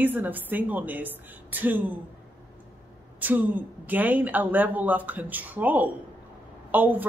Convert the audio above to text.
Season of singleness to gain a level of control over.